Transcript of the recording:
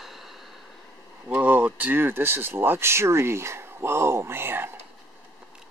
Whoa, dude, this is luxury. Whoa, man.